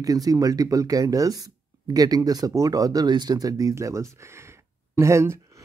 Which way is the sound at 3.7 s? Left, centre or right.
Right.